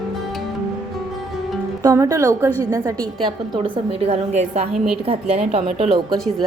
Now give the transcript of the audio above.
Tomato लवकर शिजण्यासाठी इथे आपण थोडंसं मीठ घालून घ्यायचं आहे. मीठ घातल्याने टोमॅटो लवकर शिजला.